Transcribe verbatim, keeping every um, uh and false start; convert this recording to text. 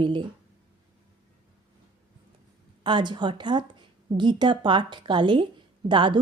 মেলে। আজ হঠাৎ গীতা পাঠকালে দ্বাদশ।